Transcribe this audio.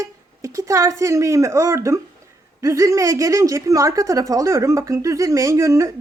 2 ters ilmeğimi ördüm. Düz ilmeğe gelince ipimi arka tarafa alıyorum. Bakın düz ilmeğin yönünü